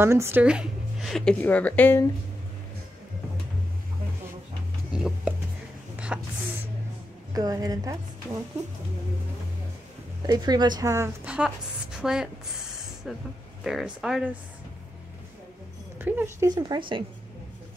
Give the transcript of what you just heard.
Leominster, if you were ever in. Yep. Pots. Go ahead and pass if you want to. They pretty much have pots, plants, various artists. Pretty much decent pricing.